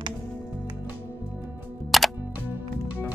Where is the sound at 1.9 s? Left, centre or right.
Centre.